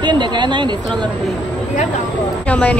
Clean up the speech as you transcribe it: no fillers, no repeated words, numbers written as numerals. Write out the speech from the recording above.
Ini kayak naik di stroller dulu. Nyobain.